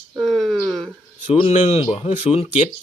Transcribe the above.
อืม 01 บ่ หรือ 07